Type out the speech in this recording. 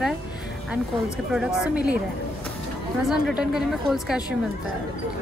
रहा है and Coles के प्रोडक्ट्स तो मिल ही रहे हैं। अमेजोन रिटर्न करने में कोल्स कैश ही मिलता है।